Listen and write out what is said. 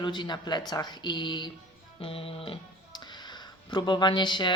Ludzi na plecach i próbowanie się.